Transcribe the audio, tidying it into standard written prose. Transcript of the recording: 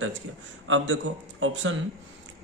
Touch किया। अब देखो ऑप्शन।